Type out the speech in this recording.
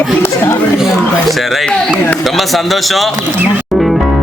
சரி, ரைட், ரொம்ப சந்தோஷம்.